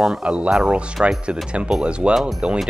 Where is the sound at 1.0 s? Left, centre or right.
Right.